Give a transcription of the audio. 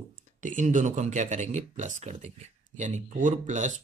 तो इन दोनों को हम क्या करेंगे, प्लस कर देंगे, यानी 4 प्लस।